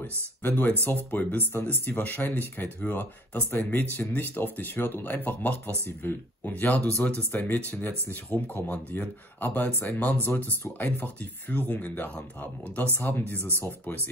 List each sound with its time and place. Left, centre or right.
0.4 s speech: left
6.5 s speech: left
8.3 s speech: left